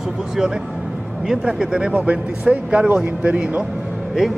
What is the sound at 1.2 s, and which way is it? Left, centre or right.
Speech, centre.